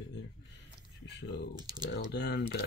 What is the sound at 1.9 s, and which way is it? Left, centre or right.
Speech, left.